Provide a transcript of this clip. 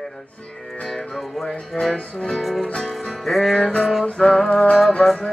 Al cielo, buen Jesús, que nos dabas.